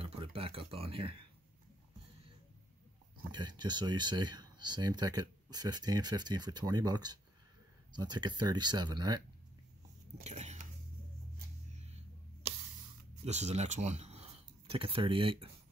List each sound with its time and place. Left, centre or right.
0.0 s speech: centre
3.3 s speech: centre
10.2 s speech: centre
13.2 s speech: centre